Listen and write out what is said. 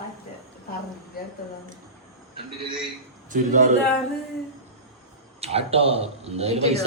പറഞ്ഞിട്ട് ചുരിദാർ ആട്ടോ, എന്തായാലും പൈസ.